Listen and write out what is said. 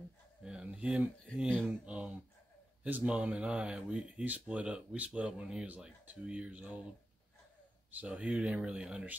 Yeah, and he and his mom and I, we split up. We split up when he was like 2 years old, so he didn't really understand.